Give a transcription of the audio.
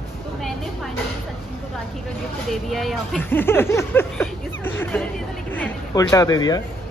तो मैंने फाइनली सचिन को राखी का गिफ्ट दे दिया है यहाँ पे। इसको देना चाहिए था, लेकिन मैंने उल्टा दे दिया।